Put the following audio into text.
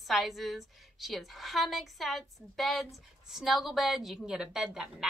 Sizes. She has hammock sets, beds, snuggle beds. You can get a bed that